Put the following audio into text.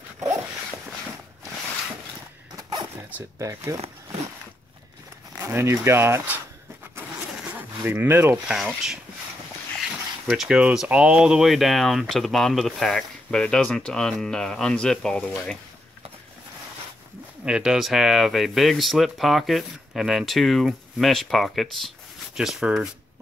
That's it back up. And then you've got the middle pouch, which goes all the way down to the bottom of the pack, but it doesn't unzip all the way. It does have a big slip pocket and then two mesh pockets just for